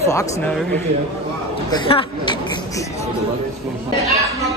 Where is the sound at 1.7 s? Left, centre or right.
Centre.